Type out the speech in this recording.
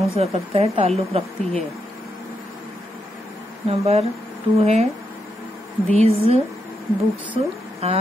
करता है, ताल्लुक़ रखती है। नंबर 2 है, these books.